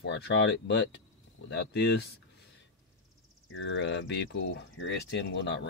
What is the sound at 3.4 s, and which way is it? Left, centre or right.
Speech, left.